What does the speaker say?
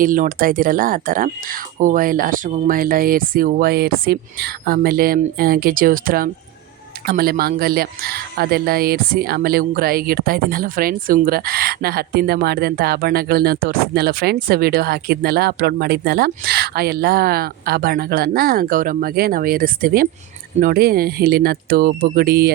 ಇಲ್ಲಿ ನೋಡ್ತಾ ಇದ್ದೀರಲ್ಲ, ಆ ಥರ ಹೂವು ಎಲ್ಲ, ಅರ್ಶಿನ ಕುಂಕುಮ ಎಲ್ಲ ಏರಿಸಿ, ಹೂವು ಏರಿಸಿ, ಆಮೇಲೆ ಗೆಜ್ಜೆ ವಸ್ತ್ರ, ಆಮೇಲೆ ಮಾಂಗಲ್ಯ ಅದೆಲ್ಲ ಏರಿಸಿ, ಆಮೇಲೆ ಉಂಗುರ ಈಗ ಇಡ್ತಾ ಇದ್ದೀನಲ್ಲ ಫ್ರೆಂಡ್ಸ್, ಉಂಗುರ ನಾ ಹತ್ತಿಂದ ಮಾಡಿದಂಥ ಆಭರಣಗಳನ್ನ ತೋರಿಸಿದ್ನಲ್ಲ ಫ್ರೆಂಡ್ಸ್, ವಿಡಿಯೋ ಹಾಕಿದ್ನಲ್ಲ, ಅಪ್ಲೋಡ್ ಮಾಡಿದ್ನಲ್ಲ, ಆ ಎಲ್ಲ ಆಭರಣಗಳನ್ನು ಗೌರಮ್ಮಗೆ ನಾವು ಏರಿಸ್ತೀವಿ. ನೋಡಿ, ಇಲ್ಲಿ ನತ್ತು, ಬುಗುಡಿ.